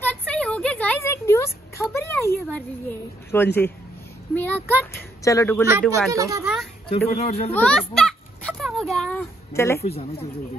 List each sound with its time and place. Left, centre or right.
0.3 s a sound: centre
3.3 s speech: centre
5.7 s speech: centre
7.1 s speech: left
7.5 s a sound: centre
9.8 s speech: left